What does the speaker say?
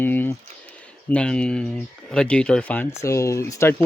ng radiator fan. So start po.